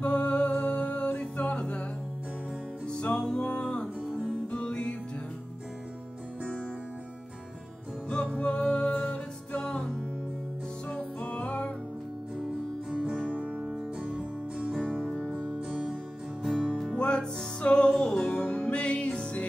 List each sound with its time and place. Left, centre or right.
0.0 s music: left
2.9 s music: centre
4.1 s music: right
4.5 s music: left
8.4 s music: left
8.9 s music: left
11.1 s music: left
12.9 s music: centre
13.6 s music: centre
14.0 s music: right
15.0 s music: centre
15.7 s music: centre
16.9 s music: centre